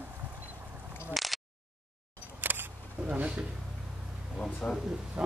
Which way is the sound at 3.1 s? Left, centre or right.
Right.